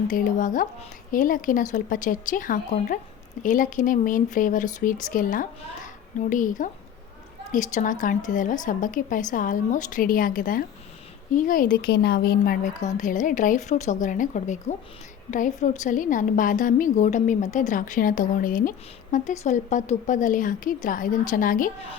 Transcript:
ಅಂತ ಹೇಳುವಾಗ ಏಲಕ್ಕಿನ ಸ್ವಲ್ಪ ಚಚ್ಚಿ ಹಾಕ್ಕೊಂಡ್ರೆ ಏಲಕ್ಕಿನೇ ಮೇನ್ ಫ್ಲೇವರು ಸ್ವೀಟ್ಸ್ಗೆಲ್ಲ. ನೋಡಿ ಈಗ ಎಷ್ಟು ಚೆನ್ನಾಗಿ ಕಾಣ್ತಿದೆ ಅಲ್ವಾ? ಸಬ್ಬಕ್ಕಿ ಪಾಯಸ ಆಲ್ಮೋಸ್ಟ್ ರೆಡಿಯಾಗಿದೆ. ಈಗ ಇದಕ್ಕೆ ನಾವೇನು ಮಾಡಬೇಕು ಅಂತ ಹೇಳಿದ್ರೆ ಡ್ರೈ ಫ್ರೂಟ್ಸ್ ಒಗ್ಗರಣೆ ಕೊಡಬೇಕು. ಡ್ರೈ ಫ್ರೂಟ್ಸಲ್ಲಿ ನಾನು ಬಾದಾಮಿ, ಗೋಡಂಬಿ ಮತ್ತು ದ್ರಾಕ್ಷಿನ ತೊಗೊಂಡಿದ್ದೀನಿ. ಮತ್ತು ಸ್ವಲ್ಪ ತುಪ್ಪದಲ್ಲಿ ಹಾಕಿ ಇದನ್ನು ಚೆನ್ನಾಗಿ.